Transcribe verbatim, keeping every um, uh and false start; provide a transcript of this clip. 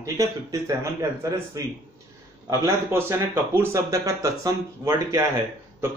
ठीक है, सत्तावन का आंसर है सी। अगला क्वेश्चन है, कपूर शब्द का तत्सम वर्ड क्या है? तो।